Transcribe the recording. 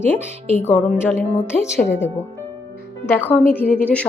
এই গরম জলের মধ্যে ছেড়ে দেব। দেখো আমি ধীরে ধীরে।